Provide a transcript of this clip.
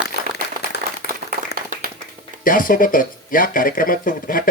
त्यासोबतच या कार्यक्रमाचं उद्घाटन.